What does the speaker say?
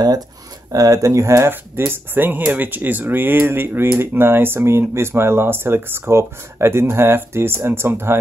That. Then you have this thing here, which is really, really nice. I mean, with my last Helicoscope, I didn't have this, and sometimes